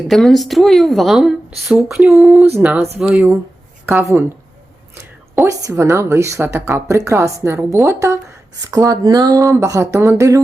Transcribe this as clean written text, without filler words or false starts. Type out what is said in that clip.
Демонструю вам сукню з назвою Кавун. Ось вона вийшла така прекрасна робота, складна, багато моделювання.